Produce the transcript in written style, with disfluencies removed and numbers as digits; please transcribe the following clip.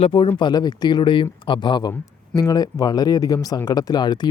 പലപ്പോഴും പല വ്യക്തികളുടെയും അഭാവം നിങ്ങളെ വളരെയധികം സങ്കടത്തിലാഴ്ത്തി.